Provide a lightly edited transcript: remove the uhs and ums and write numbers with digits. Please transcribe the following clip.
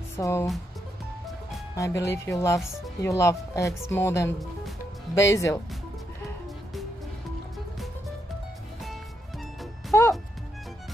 So I believe you love eggs more than basil. Oh.